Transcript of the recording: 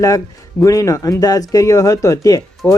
લાખ ગુણીનો અંદાજ કર્યો હતો તે.